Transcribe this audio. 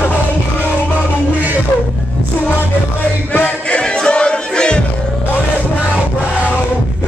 Hold on mama wheel, so I can lay back and enjoy the feel of that brown, brown.